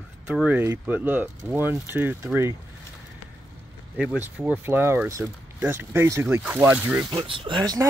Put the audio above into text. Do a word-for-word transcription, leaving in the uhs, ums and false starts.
three, but look, one, two, three. It was four flowers, so that's basically quadruplets. That's not.